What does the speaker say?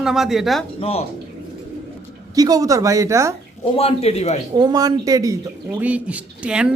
না মাদি এটা? নর। কি কবুতর ভাই এটা? ওমান টেডি ভাই। Oman teddy. উরি স্ট্যান্ড।